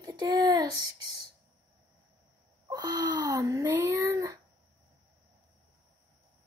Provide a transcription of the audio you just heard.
The discs. Oh, man.